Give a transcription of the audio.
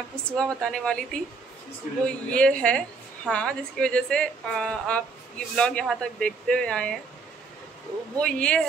आपको सुबह बताने वाली थी वो ये है, हाँ, जिसकी वजह से आप ये व्लॉग यहाँ तक देखते हुए आए हैं, वो ये।